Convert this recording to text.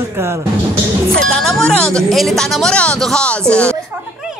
Cara. Você tá namorando. Ele tá namorando, Rosa.